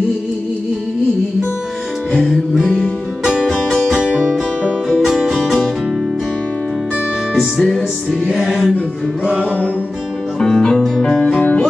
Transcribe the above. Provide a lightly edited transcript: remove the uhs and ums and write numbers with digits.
Henry, is this the end of the road?